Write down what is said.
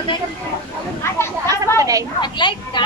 Asa mo ka, day? Nag-live ka?